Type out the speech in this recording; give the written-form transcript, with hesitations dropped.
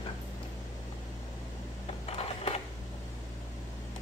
(no speech)